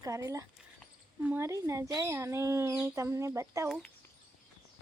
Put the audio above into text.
કારેલા મરી ના જાય. અને તમને બતાવું.